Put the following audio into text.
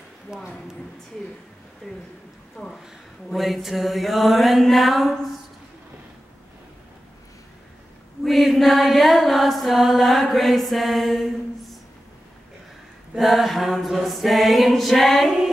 1, 2, 3, 4. Wait till you're announced. We've not yet lost all our graces. The hounds will stay in chains.